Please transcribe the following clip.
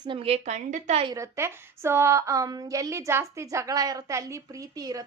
ನಿಮಗೆ ಖಂಡಿತ ಇರುತ್ತೆ. ಸೊ ಎಲ್ಲಿ ಜಾಸ್ತಿ ಜಗಳ ಇರುತ್ತೆ ಅಲ್ಲಿ ಪ್ರೀತಿ ಇರುತ್ತೆ.